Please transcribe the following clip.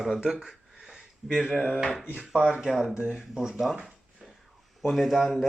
Aradık. Bir ihbar geldi buradan. O nedenle.